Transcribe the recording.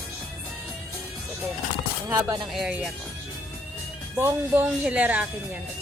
So, ang haba ng area ko. Bongbong hilera akin yan.